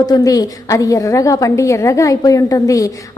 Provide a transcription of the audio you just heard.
అది ఎర్రగా పండి ఎర్రగా అయిపోయి ఉంటుంది.